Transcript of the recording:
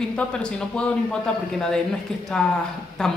Top, pero si no puedo no importa porque la de él no es que está tan